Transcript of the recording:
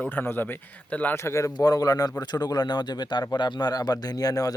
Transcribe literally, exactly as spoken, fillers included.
উঠানো যাবে। তো লাল শাকের বড়োগুলো নেওয়ার পরে ছোটোগুলো নেওয়া যাবে, তারপরে আপনার আবার ধনিয়া নেওয়া যাবে।